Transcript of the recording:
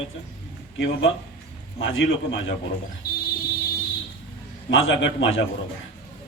की बाबा माझी लोक माझ्याबरोबर आहे, माझा गट माझ्याबरोबर आहे.